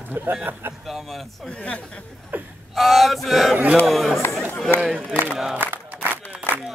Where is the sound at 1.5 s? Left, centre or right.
Left.